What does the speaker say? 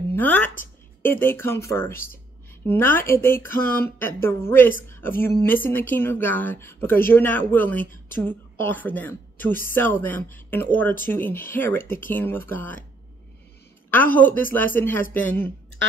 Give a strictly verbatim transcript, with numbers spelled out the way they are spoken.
Not if they come first. Not if they come at the risk of you missing the kingdom of God because you're not willing to offer them, to sell them in order to inherit the kingdom of God. I hope this lesson has been